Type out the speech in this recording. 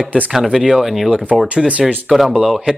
Like this kind of video and you're looking forward to the series, go down below, hit